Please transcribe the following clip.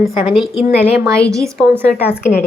7-ൽ ഇന്നലെ മൈജി സ്പോൺസർ ടാസ്കിനിടെ.